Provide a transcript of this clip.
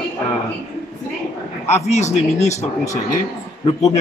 Aviz les ministres concernés. Le Premier